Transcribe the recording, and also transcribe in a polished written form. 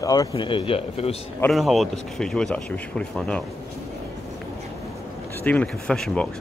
I reckon it is, yeah. If it was, I don't know how old this cathedral is actually, we should probably find out. Just even the confession box.